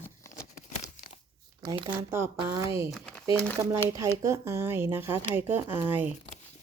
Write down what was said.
รายการต่อไปเป็นกำไล Tiger Eye นะคะ Tiger Eye.